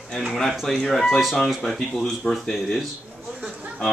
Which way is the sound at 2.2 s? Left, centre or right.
Left.